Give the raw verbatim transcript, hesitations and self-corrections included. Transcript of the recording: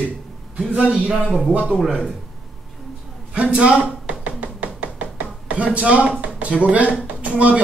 분산이 이라는 건 뭐가 떠올라야 돼? 편차? 편차 제곱의 총합이.